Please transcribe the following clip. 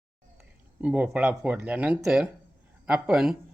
भोपळा फोडल्यानंतर आपण.